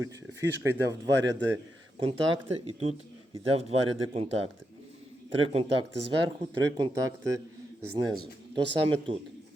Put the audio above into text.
Фішка йде в два ряди контакти, і тут йде в два ряди контакти. Три контакти зверху, три контакти знизу. То саме тут.